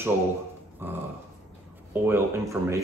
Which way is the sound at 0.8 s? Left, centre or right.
Centre.